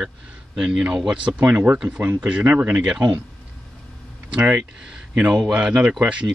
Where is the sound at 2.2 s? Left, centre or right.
Right.